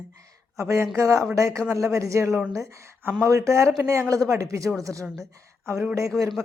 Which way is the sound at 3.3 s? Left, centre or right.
Right.